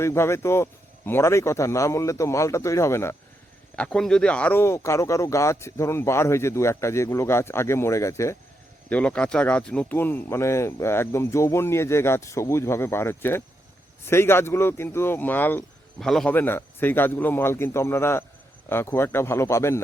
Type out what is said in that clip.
স্বাভাবিকভাবে তো মরারই কথা, না মরলে তো মালটা তৈরি হবে না। এখন যদি আরও কারো কারো গাছ ধরুন বার হয়েছে দু একটা, যেগুলো গাছ আগে মরে গেছে, যেগুলো কাঁচা গাছ, নতুন মানে একদম যৌবন নিয়ে যে গাছ সবুজভাবে বার হচ্ছে, সেই গাছগুলো কিন্তু মাল ভালো হবে না। সেই গাছগুলো মাল কিন্তু আপনারা খুব একটা ভালো পাবেন না।